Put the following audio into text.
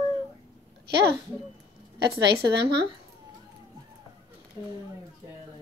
Yeah. That's nice of them, huh? Oh, Janet.